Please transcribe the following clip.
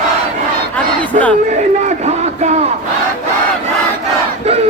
দিল্লি না ঢাকা।